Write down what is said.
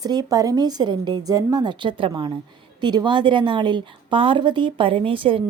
ശ്രീ പരമേശ്വരന്റെ ജന്മനക്ഷത്രമാണ്. തിരുവാതിര നാളിൽ പാർവതി പരമേശ്വരൻ.